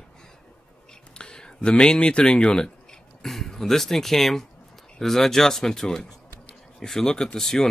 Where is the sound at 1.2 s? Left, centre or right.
Centre.